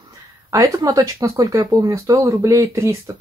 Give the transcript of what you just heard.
А этот моточек, насколько я помню, стоил рублей 300.